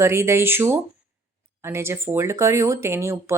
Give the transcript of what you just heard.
કરી દઈશું અને જે ફોલ્ડ કર્યું તેની ઉપર.